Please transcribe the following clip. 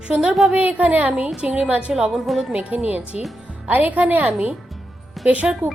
সুন্দরভাবে এখানে আমি চিংড়ি মাছে লবণ হলুদ মেখে নিয়েছি। আর এখানে আমি প্রেশার।